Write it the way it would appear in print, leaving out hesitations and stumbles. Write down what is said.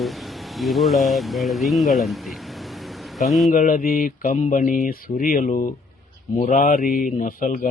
ಇರುಳ ಬೆಳದಿಂಗಳಂತೆ. ಕಂಗಳದಿ ಕಂಬನಿ ಸುರಿಯಲು ಮುರಾರಿ ನೊಸಲ್ಗ.